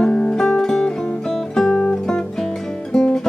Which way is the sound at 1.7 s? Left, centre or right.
Left.